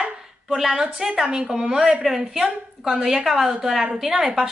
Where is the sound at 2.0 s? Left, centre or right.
Centre.